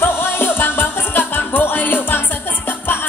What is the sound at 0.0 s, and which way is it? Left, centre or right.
Music, left.